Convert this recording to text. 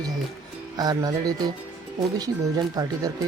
जाहीर. आर नांदेड येथे ओबीसी बहुजन पार्टीतर्फे.